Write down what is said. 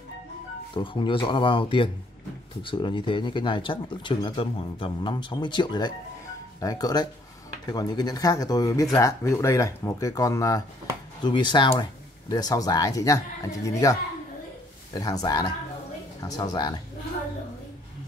Tôi không nhớ rõ là bao nhiêu tiền, thực sự là như thế. Nhưng cái này chắc ước chừng là tầm khoảng tầm 50-60 triệu rồi đấy. Đấy, cỡ đấy. Thế còn những cái nhẫn khác thì tôi biết giá. Ví dụ đây này, một cái con ruby sao này, đây là sao giả anh chị nhá, anh chị nhìn thấy chưa? Đây là hàng giả này, hàng sao giả này.